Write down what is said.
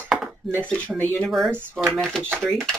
Message from the universe for message 3.